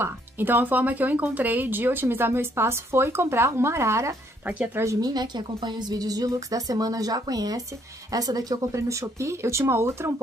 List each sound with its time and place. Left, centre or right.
0.0 s a woman's voice: right
5.0 s a woman's voice: right
8.7 s speech: right